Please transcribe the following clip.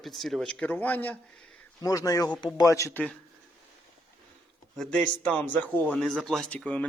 Підсилювач керування. Можна його побачити. Десь там захований за пластиковими.